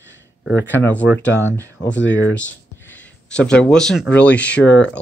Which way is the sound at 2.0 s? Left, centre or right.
Left.